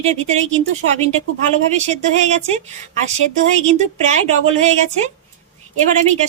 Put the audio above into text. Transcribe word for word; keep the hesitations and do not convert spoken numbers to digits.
এর ভিতরেই কিন্তু সয়াবিনটা খুব ভালোভাবে সেদ্ধ হয়ে গেছে, আর সেদ্ধ হয়ে কিন্তু প্রায় ডবল হয়ে গেছে। এবার আমি।